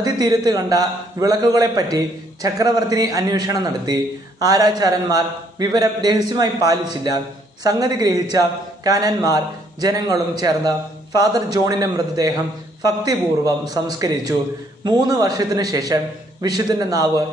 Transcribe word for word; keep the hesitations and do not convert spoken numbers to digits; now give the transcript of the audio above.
നദീതീരത്ത് കണ്ട വിളക്കുകളെപ്പറ്റി ചക്രവർത്തിനി അന്വേഷണം നടത്തി. ആരാചാരന്മാർ വിവരം രഹസ്യമായി പാലിച്ചില്ല. സംഗതി ഗ്രഹിച്ച കാനന്മാർ ജനങ്ങളും ചേർന്ന് ഫാദർ ജോണിന്റെ മൃതദേഹം ഭക്തിപൂർവം സംസ്കരിച്ചു. മൂന്ന് വർഷത്തിനു ശേഷം വിശുദ്ധന്റെ നാവ്.